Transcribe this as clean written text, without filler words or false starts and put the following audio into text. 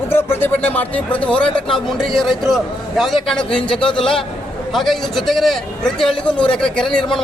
ಉಗ್ರ ಪ್ರತಿಭಟನೆ ಮಾಡ್ತೀವಿ. ಪ್ರತಿ ಹೋರಾಟಕ್ಕೆ ನಾವು ಮುಂಡ್ರಿಗೆ ರೈತರು ಯಾವುದೇ ಕಾರಣಕ್ಕೂ ಹಿಂಜಗ್ಗೋದಿಲ್ಲ. ಹಾಗಾಗಿ ಇದ್ರ ಜೊತೆಗೇ ಪ್ರತಿ ಹಳ್ಳಿಗೂ 100 ಎಕರೆ ಕೆರೆ ನಿರ್ಮಾಣ.